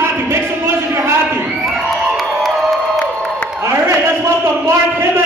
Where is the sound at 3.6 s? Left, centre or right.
Right.